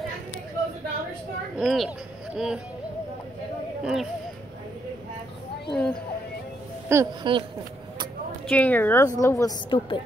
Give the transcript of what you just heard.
Junior, yours was stupid.